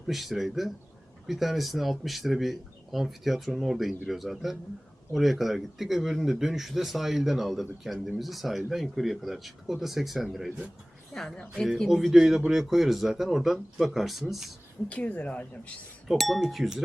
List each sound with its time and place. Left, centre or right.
0.1 s speech: centre
14.8 s speech: centre
16.0 s speech: centre